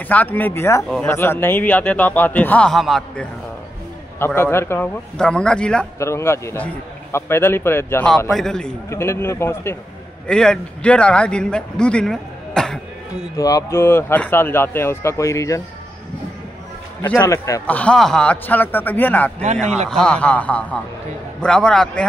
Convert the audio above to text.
साथ में भी है। मतलब नहीं भी आते हैं तो आप आते हैं? हाँ, हम आते हैं। आपका घर कहाँ हुआ? दरभंगा जिला। दरभंगा जिला। जी। आप पैदल ही जाने वाले हैं? हाँ, पैदल ही। कितने दिन में पहुँचते हैं? ये 1.5-2.5 दिन में, 2 दिन में। तो आप जो हर साल जाते हैं उसका कोई रीजन? अच्छा लगता है आपको? हाँ हाँ, अच्छा लगता है तभी ना आते हैं। हाँ हाँ हाँ हाँ, बराबर आते हैं।